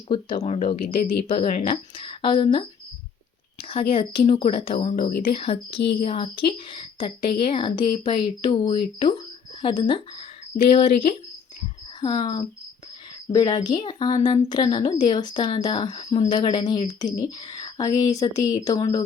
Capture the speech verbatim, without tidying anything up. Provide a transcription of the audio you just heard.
ಚಿಕ್ಕದು ತೊಗೊಂಡೋಗಿದ್ದೆ ದೀಪಗಳನ್ನ. ಅದನ್ನು ಹಾಗೆ ಅಕ್ಕಿನೂ ಕೂಡ ತೊಗೊಂಡೋಗಿದ್ದೆ. ಅಕ್ಕಿಗೆ ಹಾಕಿ ತಟ್ಟೆಗೆ ದೀಪ ಇಟ್ಟು, ಹೂ ಇಟ್ಟು, ಅದನ್ನು ದೇವರಿಗೆ ಬೆಳಗಿ ಆ ನಂತರ ನಾನು ದೇವಸ್ಥಾನದ ಮುಂದುಗಡೆನೇ ಇಡ್ತೀನಿ. ಹಾಗೆ ಈ ಸತಿ ತೊಗೊಂಡೋಗಿ.